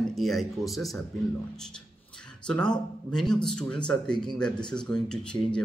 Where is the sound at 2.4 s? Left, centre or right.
Centre.